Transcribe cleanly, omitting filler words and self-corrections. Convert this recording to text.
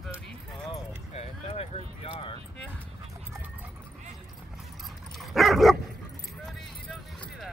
Bodie. Oh, okay. I thought I heard the R. Yeah. Bodie, you don't need to do that.